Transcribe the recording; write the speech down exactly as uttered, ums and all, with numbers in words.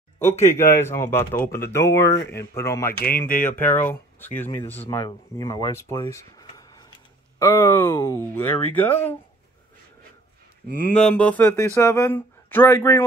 Okay, guys, I'm about to open the door and put on my game day apparel. Excuse me, this is my me and my wife's place. Oh, there we go. Number fifty-seven, Dre Greenlaw.